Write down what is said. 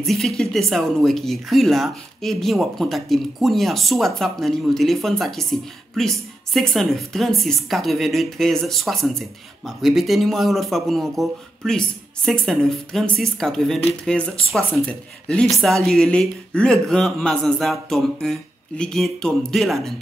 Difikilte sa yo nou wè ki ekri la, ebyen w ap kontakte m kounye a sou WhatsApp nan nimewo telefòn sa ki se +509 36 82 13 67. M ap repete nimewo a yon lòt fwa pou nou ankò, +509 36 82 13 67. Liv sa li rele Le Grand Mazanza tòm 1, li gen tòm 2 ladan l.